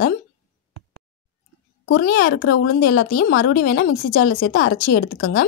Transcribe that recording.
குருணையாக இருக்கிற உளுந்து எல்லாத்தையும் மறுபடியும் வேணால் மிக்சி ஜாரில் சேர்த்து அரைச்சி எடுத்துக்கோங்க.